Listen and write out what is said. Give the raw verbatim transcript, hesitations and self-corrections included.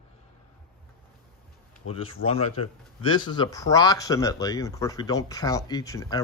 We'll just run right there. This is approximately, and of course we don't count each and every